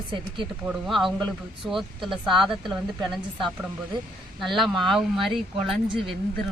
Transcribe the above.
செதுக்கிட்டு போடுவோம். அவங்களுக்கு சோத்துல சாதத்தில் வந்து பிணைஞ்சு சாப்பிடும்போது நல்லா மாவு மாதிரி குழஞ்சி வெந்துடும்.